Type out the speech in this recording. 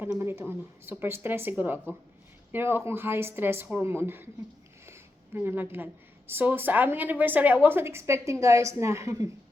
Pa naman itong ano, super stress siguro ako. Meron akong high stress hormone. Nangalaglag. So, sa aming anniversary, I wasn't expecting, guys, na.